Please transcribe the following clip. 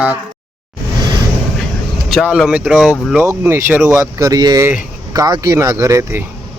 ચાલો મિત્રો, વ્લોગની શરૂઆત કરીએ કાકીના ઘરેથી.